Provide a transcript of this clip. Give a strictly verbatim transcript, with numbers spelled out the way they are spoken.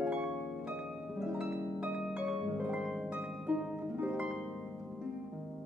(no speech)